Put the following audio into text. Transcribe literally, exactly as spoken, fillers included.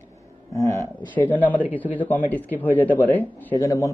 হ্যাঁ, সেই জন্য আমাদের কিছু কিছু কমেন্ট স্কিপ হয়ে যেতে পারে, সেই জন্য মন।